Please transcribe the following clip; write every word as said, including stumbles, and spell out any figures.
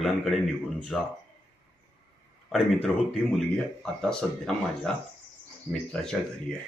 वडिलांकडे निघून जा. आणि मित्र हो, ती मुलगी आता सध्या माझ्या मित्राच्या घरी आहे.